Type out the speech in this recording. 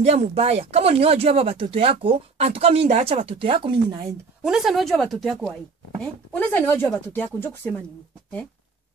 Mubaya. Kama ulinioa juu ya batoto yako, antuka mimi ndaacha batoto yako, mimi naenda. Unaweza nioa juu ya batoto yako ai? Eh? Unaweza nioa juu ya batoto yako, njoo kusema nini? Eh?